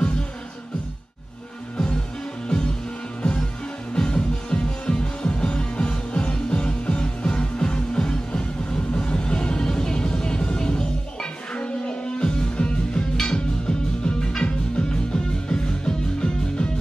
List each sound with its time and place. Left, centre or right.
3.2 s music: left